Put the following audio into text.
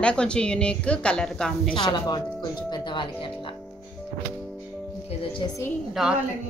కొంచెం unique colour combination. చాలా బాగుంటుంది కొంచెం పెద్దవాళ్ళకి అట్లా. ఇది వచ్చేసి డార్క్.